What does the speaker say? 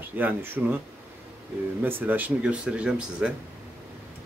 Yani şunu mesela şimdi göstereceğim size.